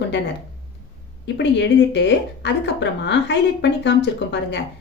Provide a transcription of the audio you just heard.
கொண்டனர். இப்படி எழுதிட்டு அதுக்கப்புறமா ஹைலைட் பண்ணி காமிச்சிருக்கோம் பாருங்க.